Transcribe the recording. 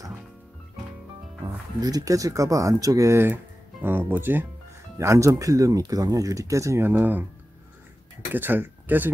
유리 깨질까봐 안쪽에 뭐지? 안전 필름이 있거든요. 유리 깨지면은 이렇게 잘 깨지면.